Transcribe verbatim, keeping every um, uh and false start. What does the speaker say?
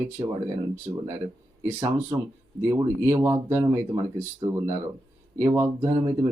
నెరవేర్చేవాడుగా ఉంచి ఉన్నారు. ఈ సంవత్సరం దేవుడు ఏ వాగ్దానం అయితే మనకి ఇస్తూ ఉన్నారో, ఏ వాగ్దానం అయితే.